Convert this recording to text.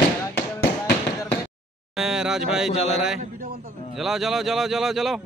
राज भाई जला रहा है, जलाओ जलाओ जलाओ जलाओ जलाओ।